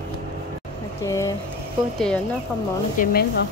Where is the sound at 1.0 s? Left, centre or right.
Centre.